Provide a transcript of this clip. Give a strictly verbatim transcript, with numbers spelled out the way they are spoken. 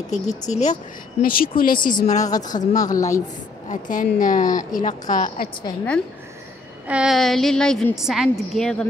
كي تيليغ ماشي كل سي زمرا غاد خدمة live اتان إلا اتفهمم. آه les lives نتسعى دقيض.